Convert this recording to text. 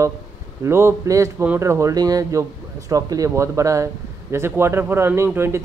Low placed promoter holding है जो stock के लिए बहुत बड़ा है। जैसे quarter four earning 23।